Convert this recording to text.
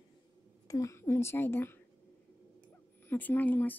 Тому уменьшаю до максимальной.